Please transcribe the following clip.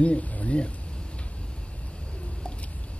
นี่แถวนี้